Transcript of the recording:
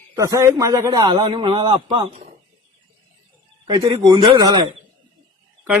तसा एक माझ्याकडे आला आणि म्हणाला, "आप्पा, काहीतरी गोंधळ झालाय." कारण